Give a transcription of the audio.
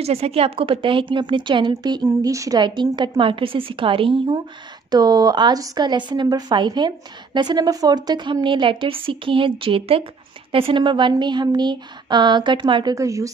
जैसा कि आपको पता है कि मैं अपने चैनल पे English writing cut marker से सिखा रही हूँ, तो आज उसका लेसन नंबर 5 है। लेसन नंबर 4 तक हमने लेटर्स सीखे हैं जे तक। लेसन नंबर 1 में हमने कट मार्कर का यूज़।